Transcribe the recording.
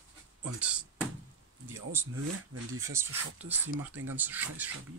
Und die Außenhülle, wenn die fest verschraubt ist, die macht den ganzen Scheiß stabil.